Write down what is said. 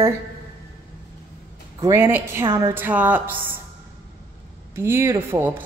Granite countertops, beautiful.